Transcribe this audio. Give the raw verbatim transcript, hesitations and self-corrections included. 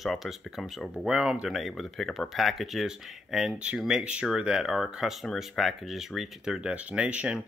Office becomes overwhelmed, they're not able to pick up our packages, and to make sure that our customers' packages reach their destination.